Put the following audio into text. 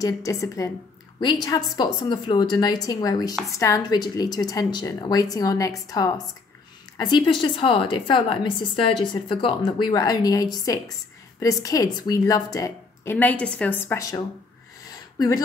Discipline. We each had spots on the floor denoting where we should stand rigidly to attention, awaiting our next task. As he pushed us hard, it felt like Mrs. Sturgess had forgotten that we were only age 6, but as kids, we loved it. It made us feel special. We would